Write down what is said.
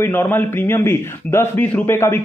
कोई normal premium भी 10-20 रुपए का भी।